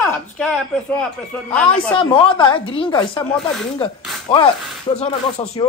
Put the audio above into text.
Diz que a pessoa não é Ah, isso é moda, é gringa, isso é moda gringa. Olha, deixa eu dizer um negócio ao senhor.